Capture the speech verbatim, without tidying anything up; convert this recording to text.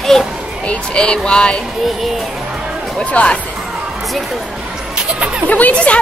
H A Y D E. What's your last name? Ziegler. Can we just have